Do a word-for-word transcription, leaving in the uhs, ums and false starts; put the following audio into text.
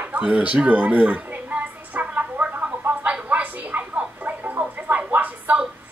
Yeah, she going in. Nonsense, trapping like a worker, I'm a boss like the run shit. How you gonna play the coach? That's like washing soap.